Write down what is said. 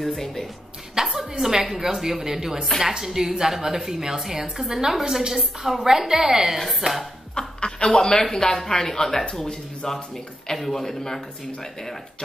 Do the same thing. That's what these American girls be over there doing, snatching dudes out of other females' hands, because the numbers are just horrendous. And what American guys apparently aren't that tall, which is bizarre to me because everyone in America seems like they're like